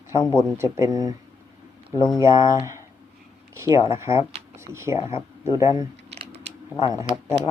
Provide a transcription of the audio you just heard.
ข้างบนจะเป็น ลงยา เขียวนะครับ สีเขียวครับ ดูด้าน หลังนะครับด้าน